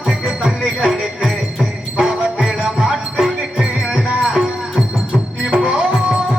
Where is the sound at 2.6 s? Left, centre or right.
Centre.